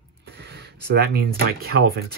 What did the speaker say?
So that means my Kelvin